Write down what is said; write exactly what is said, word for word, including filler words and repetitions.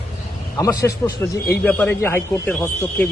আমার শেষ প্রশ্ন যে এই ব্যাপারে যে হাইকোর্টের হস্তক্ষেপ।